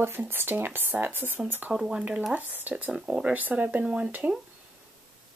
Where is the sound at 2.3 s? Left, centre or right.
Right.